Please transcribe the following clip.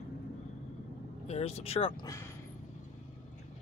There's the truck.